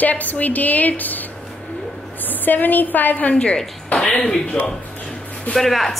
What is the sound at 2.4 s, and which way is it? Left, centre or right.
A woman's voice, left.